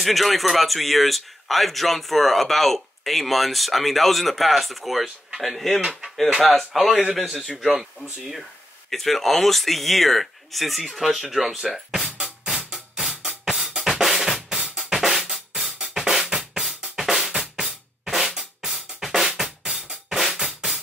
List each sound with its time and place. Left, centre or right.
0.0 s speech: centre
8.9 s speech: centre
12.2 s drum: centre
14.0 s drum kit: centre
14.9 s drum: centre
15.3 s music: centre
15.9 s drum kit: centre
17.0 s drum: centre